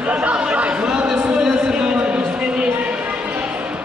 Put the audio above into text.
Главный судья соревнований.